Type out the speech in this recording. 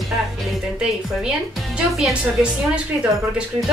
Y lo intenté y fue bien. Yo pienso que si un escritor, porque escritor